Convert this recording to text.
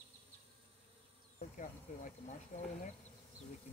Work out and put like a marshmallow in there so we can.